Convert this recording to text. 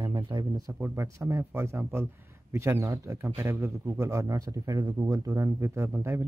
Multiwindow support, but some app, for example, which are not compatible with Google or not certified with Google to run with the multi-window.